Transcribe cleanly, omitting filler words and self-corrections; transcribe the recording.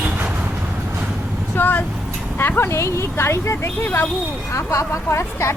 চল এখন এই গাড়িটা দেখে বাবু আপা আপা করা স্টার্ট।